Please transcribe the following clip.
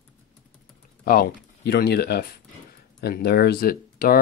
Oh, you don't need an F. And there's it.